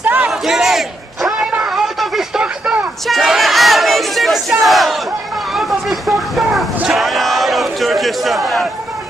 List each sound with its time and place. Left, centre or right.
0.0 s battle cry: right
0.3 s battle cry: centre
1.4 s a sound: centre
3.1 s crowd: centre
4.6 s battle cry: centre
5.5 s vehicle: centre
6.9 s battle cry: centre